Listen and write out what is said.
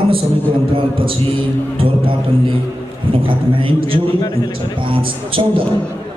लामो समयको अन्तरालपछि ढोरपाटनले आफ्नो खातामा एक जोड्यो, अङ्क 5-14।